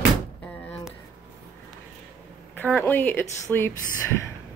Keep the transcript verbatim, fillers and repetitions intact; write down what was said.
And currently it sleeps.